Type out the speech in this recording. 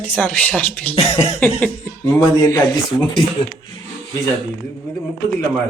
ಸಾರು ಶಾರ್ಪ್ ಇಲ್ಲ. ನಿಮ್ಮದು ಎಂತ ಅಜ್ಜಿ ಸುಂಟಿ ಬೀಜ ಇದು ಇದು ಮುಟ್ಟುದಿಲ್ಲ ಮಾರ್ರೆ.